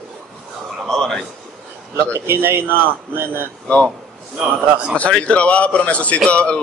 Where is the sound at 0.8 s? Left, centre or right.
Centre.